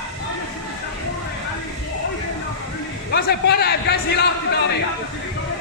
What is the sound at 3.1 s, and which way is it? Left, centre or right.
A man's voice, left.